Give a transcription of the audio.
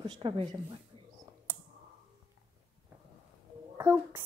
For strawberries and blackberries. Coke.